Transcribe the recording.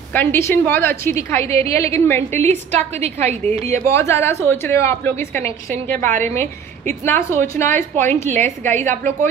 Condition बहुत अच्छी दिखाई दे रही है, लेकिन मेंटली स्टक दिखाई दे रही है। बहुत ज़्यादा सोच रहे हो आप लोग इस कनेक्शन के बारे में। इतना सोचना is pointless guys. आप लोग को।